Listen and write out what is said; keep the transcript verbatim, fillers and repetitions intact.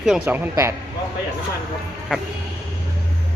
เครื่อง สองพันแปด ก็ประหยัดน้ำมันครับ ครับ